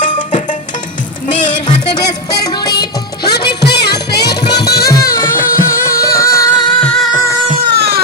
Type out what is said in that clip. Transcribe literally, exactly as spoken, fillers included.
মেয়ের হাতে বেস্তের ডুরি, হাদিসে আছে প্রমাণ।